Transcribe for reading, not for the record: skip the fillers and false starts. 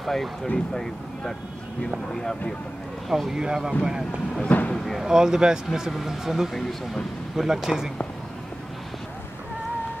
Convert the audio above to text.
5:35 that, you know, we have the upper hand. Oh, you have upper hand. I suppose, yeah. All the best, Mr. Balwinder Sandhu. Thank you so much. Good luck chasing.